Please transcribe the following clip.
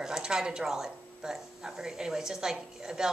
I tried to draw it, but not very, anyway, it's just like a bell.